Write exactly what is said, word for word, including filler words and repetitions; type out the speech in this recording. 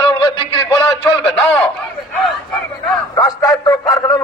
বিক্রি করা চলবে না। রাষ্ট্রায়ত্ত কারখানা।